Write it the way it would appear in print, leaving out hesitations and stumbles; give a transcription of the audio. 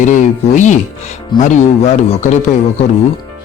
వేరైపోయి మరియు వారు ఒకరిపై ఒకరు.